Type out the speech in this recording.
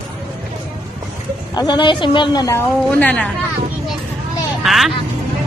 Asa na yung si Merna? Nauuna na. Ha?